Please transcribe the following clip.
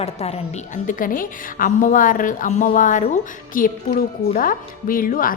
పడతారండి. అందుకనే అమ్మవారుకి ఎప్పుడూ కూడా వీళ్ళు.